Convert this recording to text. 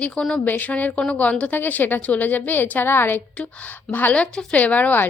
যদি কোনো বেসনের কোনো গন্ধ থাকে সেটা চলে যাবে। এছাড়া আর একটু ভালো একটা ফ্লেভারও আসবে।